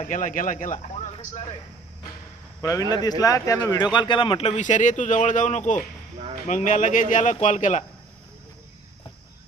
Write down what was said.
गेला गेला गेला. प्रवीणला दिसला, त्यानं व्हिडिओ कॉल केला. म्हटलं विषारी आहे, तू जवळ जाऊ नको. मग मी लगेच याला कॉल केला.